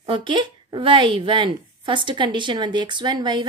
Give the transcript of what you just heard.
Okay, y1. First condition வந்து x1 y1.